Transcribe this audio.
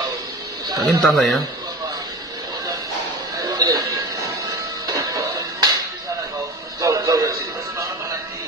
Tak lintas lah ya. Jauh, jauh dari sini.